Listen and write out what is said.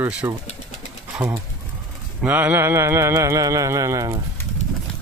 Що. На, на, на, на, на, на, на, на, на.